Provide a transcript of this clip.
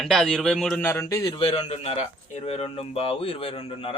అంటే అది 23.5 అంటే ఇది 22.5, 22 బావు, 22.5.